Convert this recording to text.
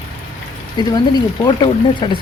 இது வந்து நீங்கள் போட்ட உடனே சட.